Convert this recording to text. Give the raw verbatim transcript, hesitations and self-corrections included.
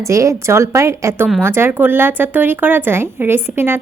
যে জলপাইয়ের এত মজার গোল্লা আচার তৈরি করা যায়। রেসিপি না।